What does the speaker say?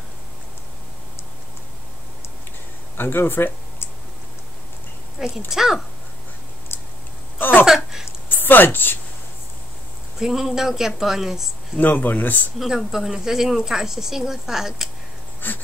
I'm going for it. I can tell. Oh, fudge! We don't get bonus. No bonus. No bonus. I didn't catch a single fuck.